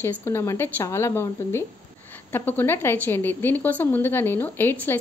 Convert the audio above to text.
చేసుకున్నామంటే చాలా బాగుంటుంది. తప్పకుండా ట్రై చేయండి. దీనికోసం ముందుగా నేను 8 స్లైసెస్.